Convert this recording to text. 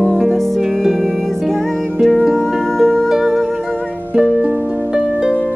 The seas gang dry.